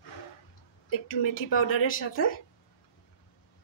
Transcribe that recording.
একটু মেথি পাউডারের সাথে।